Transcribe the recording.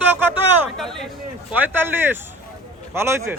কত? 45। ভালো হয়েছে।